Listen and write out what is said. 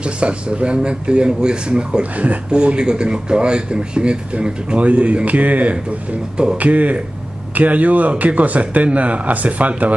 Salsa, realmente ya no podía ser mejor. Tenemos público, tenemos caballos, tenemos jinetes, tenemos infraestructura, Oye, tenemos contactos, tenemos todo. ¿Qué ayuda o qué cosa externa hace falta?